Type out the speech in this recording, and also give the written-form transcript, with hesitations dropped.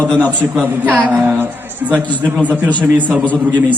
Na przykład za jakiś dyplom za pierwsze miejsce albo za drugie miejsce.